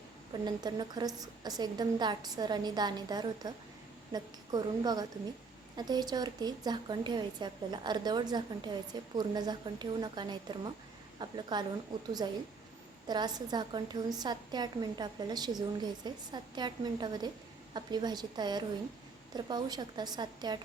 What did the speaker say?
पण नंतरनं खरंच असं एकदम दाटसर आणि दाणेदार होतं. नक्की करून बघा तुम्ही. आता ह्याच्यावरती झाकण ठेवायचं आहे आपल्याला, अर्धवट झाकण ठेवायचं आहे, पूर्ण झाकण ठेवू नका, नाहीतर मग आपलं कालवण उतू जाईल. तर असं झाकण ठेवून 7 ते 8 मिनटं आपल्याला शिजवून घ्यायचं आहे. 7 ते 8 मिनटामध्ये आपली भाजी तयार होईल. तर पाहू शकता 7 ते 8.